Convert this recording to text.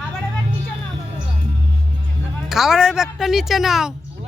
খাবারের ব্যাগটা নিচে নাও।